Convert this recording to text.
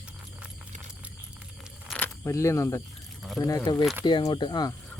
വലിയ നന്ദൻ. ഇവനെയൊക്കെ വെട്ടി അങ്ങോട്ട്.